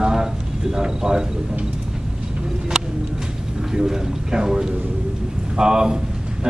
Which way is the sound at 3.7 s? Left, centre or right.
Centre.